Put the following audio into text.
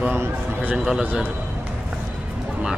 এবং মহসিন কলেজের মাঠ।